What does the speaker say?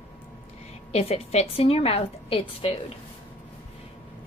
If it fits in your mouth, it's food.